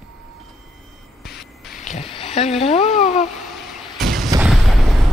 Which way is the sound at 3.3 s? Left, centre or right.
Centre.